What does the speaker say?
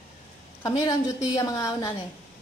Kami lang jutiya mga una ni.